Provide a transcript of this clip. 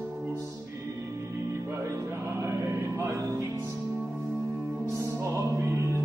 Kunne se, hvad jeg har lidt, så vil.